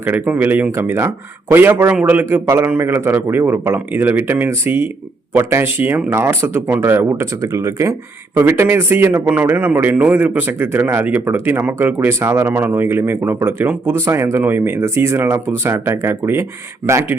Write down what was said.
கிடைக்கும், விலையும் கம்மி தான். கொய்யாப்பழம் உடலுக்கு பல நன்மைகளை தரக்கூடிய ஒரு பழம். இதில் vitamin C, potassium, நார்சத்து போன்ற ஊட்டச்சத்துக்கள் இருக்குது. இப்போ விட்டமின் சி என்ன பண்ணும் அப்படின்னா நம்மளுடைய நோய் எதிர்ப்பு சக்தி திறனை அதிகப்படுத்தி நமக்கு இருக்கக்கூடிய சாதாரணமான நோய்களையுமே குணப்படுத்திடும். புதுசாக எந்த நோயுமே இந்த சீசனெல்லாம் புதுசாக அட்டாக் ஆகக்கூடிய பாக்டீரியா.